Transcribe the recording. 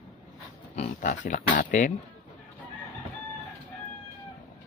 Tapos ilak natin.